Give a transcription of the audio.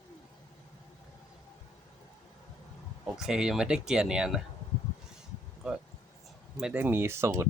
โอเคยังไม่ได้เกลี่ยเนียนนะ ก็ ไม่ได้มีสูตร